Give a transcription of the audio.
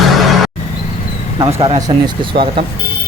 నమస్కారం, ఎస్ఎన్ న్యూస్కి స్వాగతం.